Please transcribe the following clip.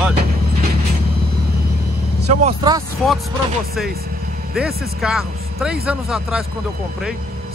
Olha, se eu mostrar as fotos para vocês desses carros 3 anos atrás, quando eu comprei,